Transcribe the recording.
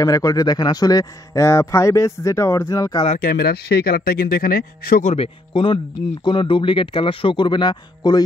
Camera quality দেখেন, আসলে 5S যেটা অরিজিনাল কালার ক্যামেরার, সেই কালারটা কিন্তু এখানে শো করবে, কোনো duplicate colour show করবে না, কোনো।